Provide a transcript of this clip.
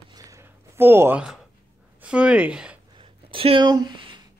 4, 3, 2.